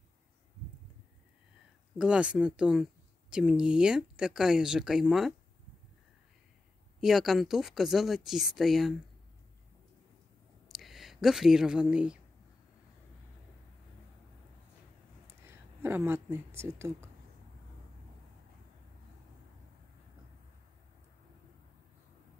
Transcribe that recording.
Глаз на тон темнее, такая же кайма и окантовка золотистая, гофрированный. Ароматный цветок.